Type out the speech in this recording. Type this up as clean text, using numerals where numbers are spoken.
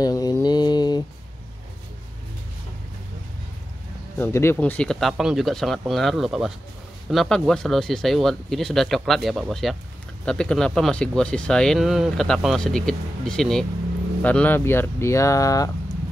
Yang ini. Nah, jadi fungsi ketapang juga sangat pengaruh loh Pak Bos. Kenapa gua selalu sisain, ini sudah coklat ya Pak Bos ya. Tapi kenapa masih gua sisain ketapang sedikit di sini? Karena biar dia